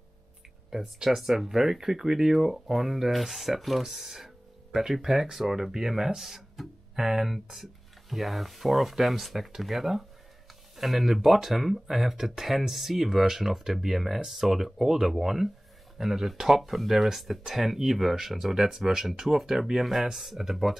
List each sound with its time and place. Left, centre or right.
0.7 s speech: centre